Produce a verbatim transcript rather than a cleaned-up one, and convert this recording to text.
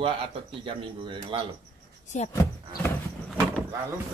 Dua atau tiga minggu yang lalu. Siap. Nah, lalu.